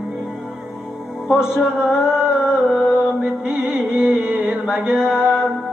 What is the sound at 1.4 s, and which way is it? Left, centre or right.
Music, centre.